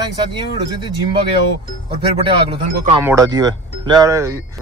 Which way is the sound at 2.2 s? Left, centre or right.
Centre.